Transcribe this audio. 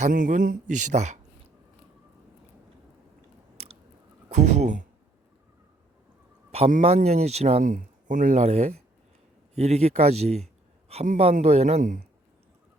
단군이시다. 그 후 반만년이 지난 오늘날에 이르기까지 한반도에는